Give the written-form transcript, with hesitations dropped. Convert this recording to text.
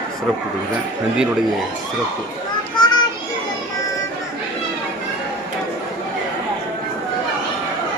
சிறப்பு இதுதான் நந்தியினுடைய சிறப்பு.